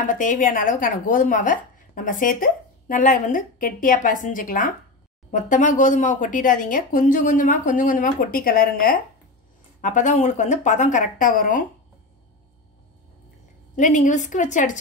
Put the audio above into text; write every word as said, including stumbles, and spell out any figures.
நம்ம தேவையான அளவுக்கான கோதுமாவை நம்ம சேர்த்து நல்லா வந்து கெட்டியாக பிசைஞ்சிக்கலாம். மொத்தமாக கோதுமாவை கொட்டிடாதீங்க, கொஞ்சம் கொஞ்சமாக கொஞ்சம் கொஞ்சமாக கொட்டி கிளறுங்க. அப்போ தான் உங்களுக்கு வந்து பதம் கரெக்டாக வரும். இல்லை நீங்கள் விஸ்க் வச்சு அடிச்சு.